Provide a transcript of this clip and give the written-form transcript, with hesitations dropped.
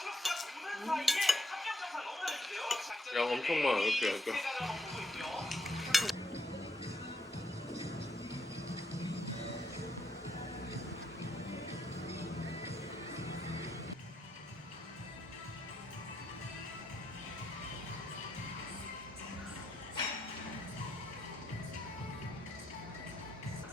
양 엄청 많아, 이렇게.